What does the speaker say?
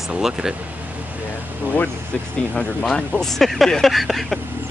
To look at it. Yeah, who wouldn't? 1,600 miles. Yeah.